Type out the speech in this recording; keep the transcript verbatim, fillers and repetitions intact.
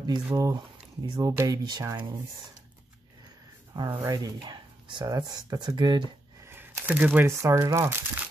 These little these little baby shinies. Alrighty, so that's that's a good that's a good way to start it off.